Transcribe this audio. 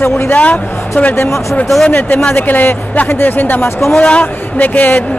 Seguridad, sobre todo en el tema de que la gente se sienta más cómoda, de que